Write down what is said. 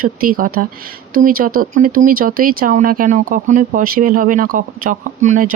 সত্যিই কথা, তুমি যতই চাও না কেন কখনোই পসিবল হবে না। যখন মানে।